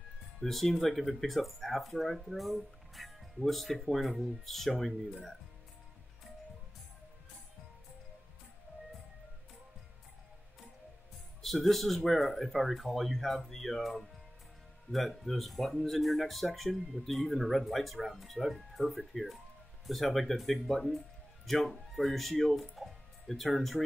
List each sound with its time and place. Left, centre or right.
0.4 s speech: centre
8.7 s music: right
11.4 s speech: centre